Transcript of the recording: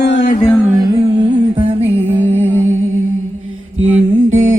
ആലംബമേ എന്റെ.